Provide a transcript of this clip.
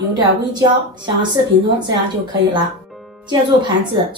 有点微焦，像视频中这样就可以了。借助盘子。